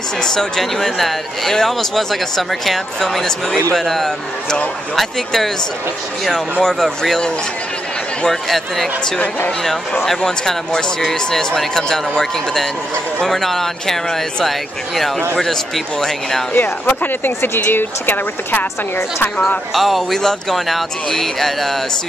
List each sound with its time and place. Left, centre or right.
0.2 s speech: centre
6.6 s speech: centre
13.2 s speech: centre
16.5 s speech: left
19.7 s speech: centre